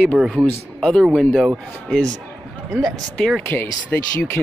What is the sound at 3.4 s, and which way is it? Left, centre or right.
Speech, left.